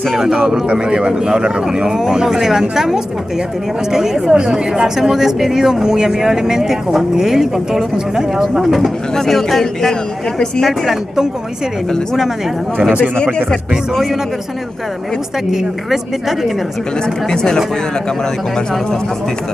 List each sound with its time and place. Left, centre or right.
0.1 s a woman's voice: centre
15.5 s a woman's voice: centre
17.3 s a man's voice: centre